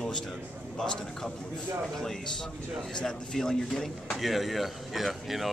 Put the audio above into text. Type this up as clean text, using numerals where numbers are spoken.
Close to busting a couple of plays. Is that the feeling you're getting? Yeah. You know,